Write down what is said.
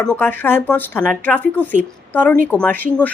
কর্মকার, সাহেবগঞ্জ থানার traffic OC তরণী Kumar সিংহ।